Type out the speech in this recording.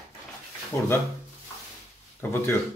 Burada kapatıyorum.